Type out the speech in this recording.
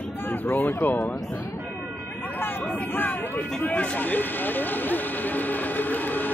He's rolling coal, huh?